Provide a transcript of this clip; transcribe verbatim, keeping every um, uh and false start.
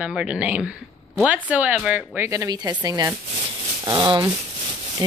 Remember the name whatsoever. We're gonna be testing them. Um.